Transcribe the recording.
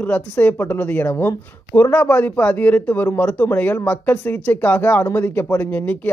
ரத்து செய்யப்பட்டுள்ளது எனவும், கொரோனா பாதிப்பு அதிகரித்து வரும் மருத்துவமனைகள் மக்கள் சிகிச்சைக்காக அனுமதிக்கப்படும் எண்ணிக்கை.